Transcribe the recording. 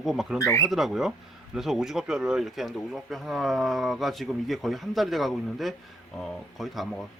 막 그런다고 하더라고요. 그래서 오징어뼈를 이렇게 했는데 오징어뼈 하나가 지금 이게 거의 한 달이 돼가고 있는데 거의 다 먹어.